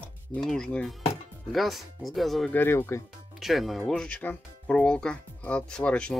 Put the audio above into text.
ненужные, газ с газовой горелкой, чайная ложечка, проволока от сварочного.